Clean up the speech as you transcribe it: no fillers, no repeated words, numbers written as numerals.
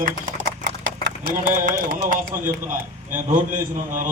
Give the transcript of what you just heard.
ఎందుకంటే ఉన్న వాస్తవం చెప్తున్నా, నేను రోడ్లు వేసిన.